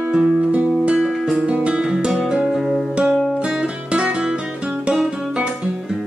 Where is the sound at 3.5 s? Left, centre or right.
Centre.